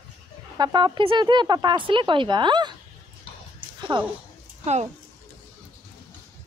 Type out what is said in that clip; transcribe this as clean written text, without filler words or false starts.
Papa ଅଫିସରେ ଥିବେ, papa ଆସିଲେ କହିବା। ହଉ ହଉ।